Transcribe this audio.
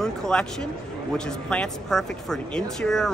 Collection, which is plants perfect for an interior